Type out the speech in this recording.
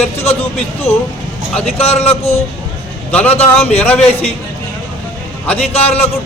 చర్చగా చూపిస్తూ అధికారులకు ధనదాహం ఎరవేసి అధికారులకు.